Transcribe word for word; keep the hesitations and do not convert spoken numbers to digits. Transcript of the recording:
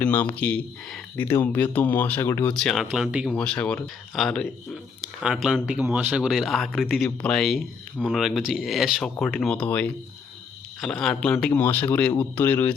নাম কি? দ্বিতীয় বৃহত্তম মহাসাগরটি হচ্ছে আটলান্টিক মহাসাগর। আর আটলান্টিক মহাসাগরের আকৃতিটি প্রায় মনে রাখবে যে এস অক্ষরটির মতো হয়। আর আটলান্টিক মহাসাগরের উত্তরে রয়েছে।